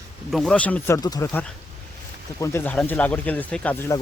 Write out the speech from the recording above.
डोंगरावर आम्ही चढतो थोडेफार, तर कोणतरी झाडांची लागवड केली दिसते, काजूची लागवड.